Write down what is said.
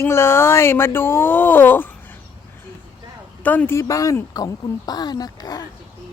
เลยมาดู ต้นที่บ้านของคุณป้านะคะ